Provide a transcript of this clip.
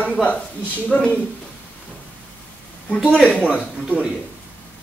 아귀가 이 신금이 불덩어리에 통과났어요. 불덩어리에.